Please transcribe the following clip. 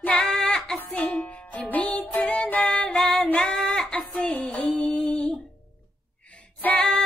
Nothing 秘密なら nothing。